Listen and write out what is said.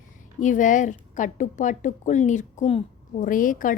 இவர் கட்டுப்பாட்டுக்குள் நிற்கும் ஒரே.